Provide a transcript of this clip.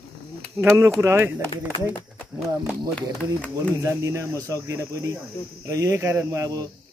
राम्रो कुरा है। भन्दाखेरि चाहिँ म धेरै पनि बोल्नु जान्दिनँ, म सक्दिनँ पनि र यही कारण म अब।